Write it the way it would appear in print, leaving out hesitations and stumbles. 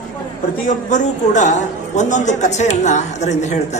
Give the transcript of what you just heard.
ಪ್ರತಿಯೊಬ್ಬರೂ ಕೂಡ ಒಂದೊಂದು ಕಥೆಯನ್ನ ಅದರಿಂದ ಹೇಳ್ತಾರೆ.